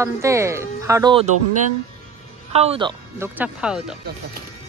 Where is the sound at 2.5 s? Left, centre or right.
Centre.